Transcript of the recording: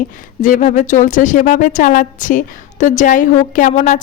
যেভাবে চলছে সেভাবে চালাচ্ছি। তো যাই হোক, কেমন।